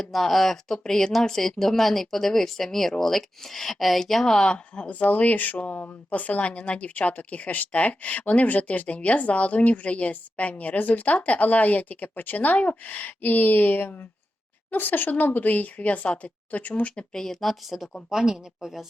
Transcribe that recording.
Хто приєднався до мене і подивився мій ролик. Я залишу посилання на дівчаток і хештег. Вони вже тиждень в'язали, у них вже є певні результати, але я тільки починаю і, ну, все ж одно буду їх в'язати, то чому ж не приєднатися до компанії і не пов'язати?